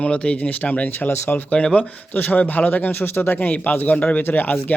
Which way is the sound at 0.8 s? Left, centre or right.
Left.